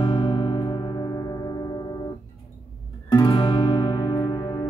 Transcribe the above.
(no speech)